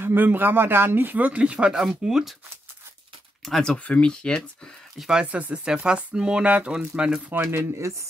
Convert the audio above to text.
Mit dem Ramadan nicht wirklich was am Hut. Also für mich jetzt. Ich weiß, das ist der Fastenmonat und meine Freundin ist